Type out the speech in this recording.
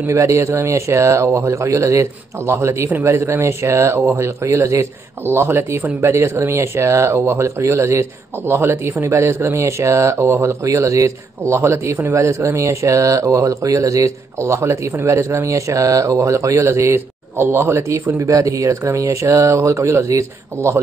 بعباده يرزق من يشاء وهو القوي العزيز. الله لطيف بعباده يرزق من يشاء وهو القوي العزيز. الله لطيف بعباده يرزق من يشاء وهو القوي العزيز. الله لطيف بعباده يرزق من يشاء وهو القوي العزيز. الله لطيف بعباده يرزق من يشاء وهو القوي العزيز. الله لطيف بعباده يرزق من يشاء وهو القوي العزيز. الله لطيف بعباده يرزق من يشاء وهو القوي العزيز. الله.